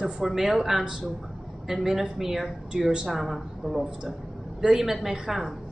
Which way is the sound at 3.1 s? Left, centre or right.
Centre.